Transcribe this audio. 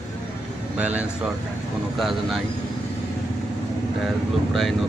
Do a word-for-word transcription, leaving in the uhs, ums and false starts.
Balance rod কোনো কাজ নাই, টায়ারগুলো প্রায় নতুন।